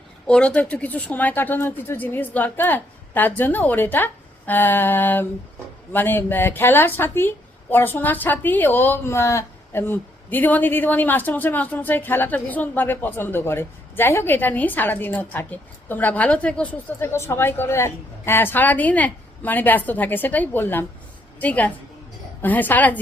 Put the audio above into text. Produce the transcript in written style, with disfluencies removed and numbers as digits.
ওরও তো একটু কিছু সময় কাটানোর কিছু জিনিস দরকার, তার জন্য ওর এটা মানে খেলার সাথী, পড়াশোনার সাথী। ও দিদিমণি দিদিমণি মাস্টারমশাই মাস্টারমশাই খেলাটা ভীষণভাবে পছন্দ করে। যাই হোক, এটা নিয়ে সারাদিনও থাকে। তোমরা ভালো থেকো, সুস্থ থেকো, সবাই করো। হ্যাঁ, সারাদিন মানে ব্যস্ত থাকে, সেটাই বললাম। ঠিক আছে, হ্যাঁ, সারা।